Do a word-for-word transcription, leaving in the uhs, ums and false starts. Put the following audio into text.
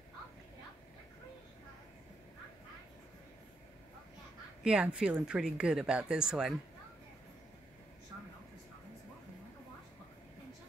Yeah, I'm feeling pretty good about this one.